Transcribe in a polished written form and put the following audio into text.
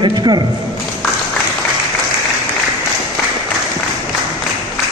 Echkar.